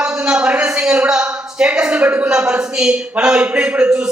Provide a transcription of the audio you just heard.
పర్వేష్ సింగ్ అని కూడా స్టేటస్ ను పెట్టుకున్న పరిస్థితి మనం ఇప్పుడు చూస్తాం.